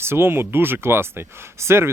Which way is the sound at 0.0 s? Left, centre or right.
Right.